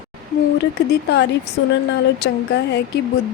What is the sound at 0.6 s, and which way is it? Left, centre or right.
Speech, left.